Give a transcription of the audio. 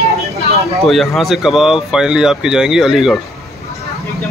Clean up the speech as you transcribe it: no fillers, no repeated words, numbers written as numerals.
तो यहाँ से कबाब फाइनली आपके जाएंगे अलीगढ़।